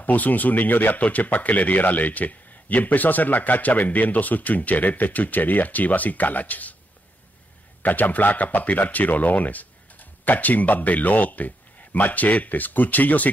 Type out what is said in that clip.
Puso un su niño de atoche para que le diera leche y empezó a hacer la cacha vendiendo sus chuncheretes, chucherías, chivas y calaches. Cachanflacas para tirar chirolones, cachimbas de lote, machetes, cuchillos y